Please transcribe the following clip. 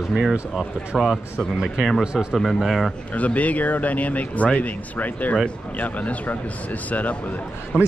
Mirrors off the trucks, and then the camera system in there. There's a big aerodynamic savings right there. Right. Yep, and this truck is set up with it. Let me